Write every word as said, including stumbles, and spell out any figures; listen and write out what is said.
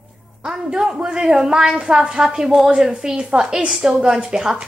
And don't worry, her Minecraft, Happy Wars and FIFA is still going to be happening.